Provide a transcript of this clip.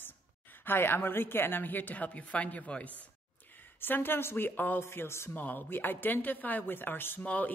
Hi, I'm Ulrike and I'm here to help you find your voice. Sometimes we all feel small. We identify with our small